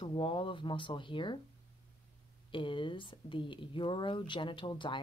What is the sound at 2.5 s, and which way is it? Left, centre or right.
Speech, centre.